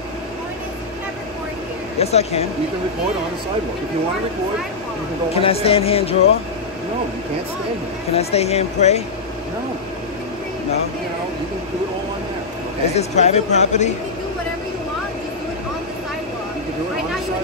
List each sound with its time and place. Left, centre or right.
2.0 s speech: left
5.3 s speech: left
8.1 s speech: left
12.9 s speech: left